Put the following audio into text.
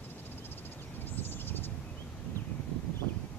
(no speech)